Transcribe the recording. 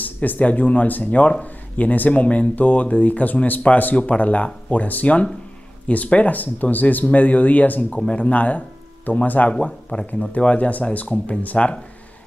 Este ayuno al Señor y en ese momento dedicas un espacio para la oración y esperas. Entonces mediodía sin comer nada, tomas agua para que no te vayas a descompensar.